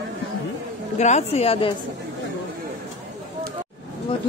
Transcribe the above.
Грация и Одесса. Вот.